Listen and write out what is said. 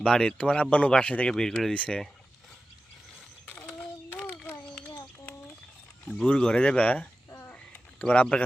বাড়ি তোমার আব্বানু বাসা থেকে বের করে দিছে। বুর ঘরে যাবা? তোমার আব্বার।